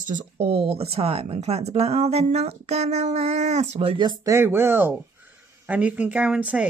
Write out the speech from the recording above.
All the time, and clients are like, oh, they're not gonna last. Well, yes, they will. And you can guarantee.